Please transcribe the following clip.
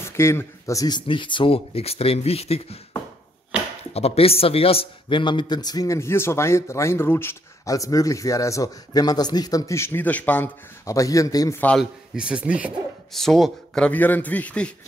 Gehen, das ist nicht so extrem wichtig. Aber besser wäre es, wenn man mit den Zwingen hier so weit reinrutscht, als möglich wäre. Also wenn man das nicht am Tisch niederspannt, aber hier in dem Fall ist es nicht so gravierend wichtig.